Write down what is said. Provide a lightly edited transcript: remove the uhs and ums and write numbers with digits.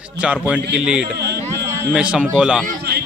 4 point की lead में समकोला।